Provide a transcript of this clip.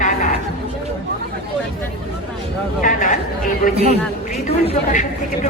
Tunnel এই বইটি মৃদুল প্রকাশন থেকে।